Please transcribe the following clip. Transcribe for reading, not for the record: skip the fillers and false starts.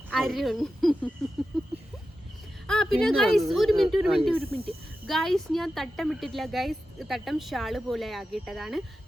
അരുൺ. ആ പിന്നെ ഗൈസ്, ഒരു മിനിറ്റ്, ഒരു മിനിറ്റ്, ഒരു മിനിറ്റ് ഗൈസ്, ഞാൻ തട്ടം ഇട്ടിട്ടില്ല ഗൈസ്. തട്ടം ഷാള് പോലെ ആക്കിയിട്ടതാണ്.